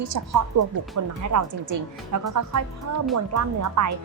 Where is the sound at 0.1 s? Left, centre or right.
Right.